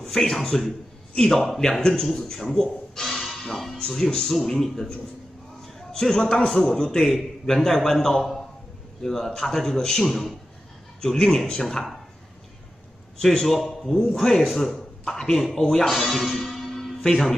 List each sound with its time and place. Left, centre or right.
0.0 s a man's voice: centre
2.5 s music: centre
3.8 s a man's voice: centre
11.6 s speech: centre
13.2 s a man's voice: centre
15.9 s music: centre